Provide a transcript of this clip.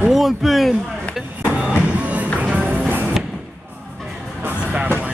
One pin.